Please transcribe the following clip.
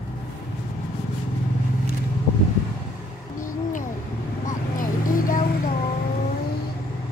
Đi nhảy, bạn nhảy đi đâu rồi?